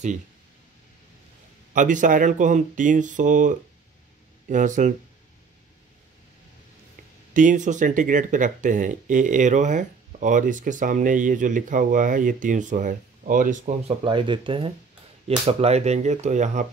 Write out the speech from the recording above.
अब इस आयरन को हम 300 सेंटीग्रेड पे रखते हैं। ये एरो है और इसके सामने ये जो लिखा हुआ है ये 300 है और इसको हम सप्लाई देते हैं। ये सप्लाई देंगे तो यहाँ।